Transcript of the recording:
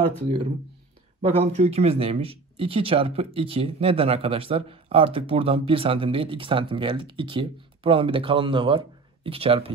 Artı diyorum. Bakalım Q2'miz neymiş? 2 çarpı 2. Neden arkadaşlar? Artık buradan 1 santim değil 2 santim geldik. 2. Buranın bir de kalınlığı var. 2 çarpı